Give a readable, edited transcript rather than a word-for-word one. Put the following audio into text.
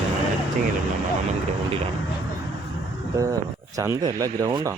ആറ്റിങ്ങലുള്ള മാമൻ ഗ്രൗണ്ടിലാണ്. ഇത് ചന്തയല്ല, ഗ്രൗണ്ടാണ്.